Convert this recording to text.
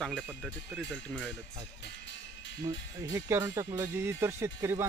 चांगल्या पद्धतीत रिझल्ट मिळेलच. अच्छा, मग हे कॅरन टेक्नॉलॉजी इतर शेतकरी.